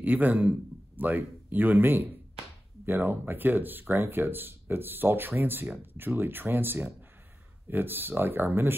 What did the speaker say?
Even like you and me, you know, my kids, grandkids, it's all transient, truly transient. It's like our ministry.